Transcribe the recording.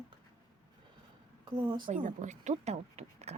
Класно. Ой, забула. Тут та от тут.